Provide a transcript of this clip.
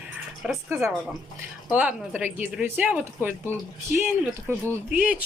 Рассказала вам. Ладно, дорогие друзья, вот такой вот был день, вот такой был вечер.